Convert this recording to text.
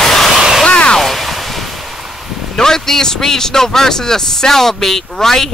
Wow! Northeast Regional versus a cell meet right